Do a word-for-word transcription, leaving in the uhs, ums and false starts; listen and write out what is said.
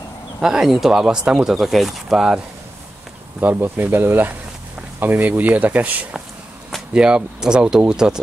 Hát menjünk tovább, aztán mutatok egy pár darabot még belőle, ami még úgy érdekes. Ugye az autóútot.